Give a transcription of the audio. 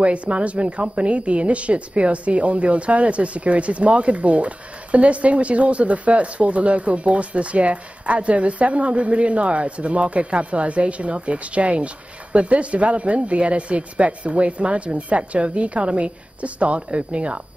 Waste management company, the Initiates PLC, on the Alternative Securities Market Board. The listing, which is also the first for the local bourse this year, adds over 700 million naira to the market capitalization of the exchange. With this development, the NSE expects the waste management sector of the economy to start opening up.